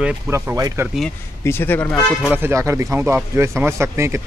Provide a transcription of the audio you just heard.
है पूरा प्रोवाइड करती हैं। पीछे से अगर मैं आपको थोड़ा सा जाकर दिखाऊं तो आप जो है समझ सकते हैं।